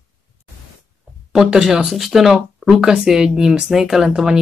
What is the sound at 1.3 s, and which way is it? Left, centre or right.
Speech, centre.